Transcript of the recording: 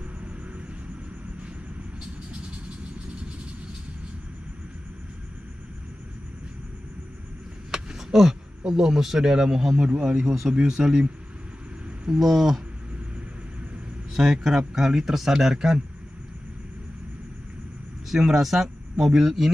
Oh, Allahumma sholli ala Muhammad wa alihi wasallim. Allah. Saya kerap kali tersadarkan. Saya merasa mobil ini.